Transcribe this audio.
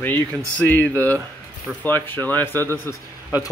You can see the reflection. Like I said, this is a